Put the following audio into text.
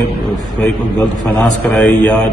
कोई गलत फाइनेंस कराई या।